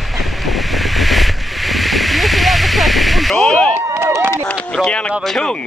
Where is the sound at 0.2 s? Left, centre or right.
Centre.